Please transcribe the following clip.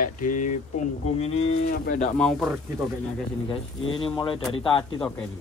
Di punggung ini sampai tidak mau pergi tokeknya guys ini guys. Ini mulai dari tadi tokek ini.